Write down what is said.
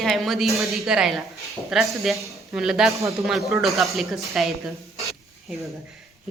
आहे मधी मधी करायला. तर असू द्या, म्हणलं दाखवा तुम्हाला प्रोडक्ट आपले कसं काय येतं. हे बघा.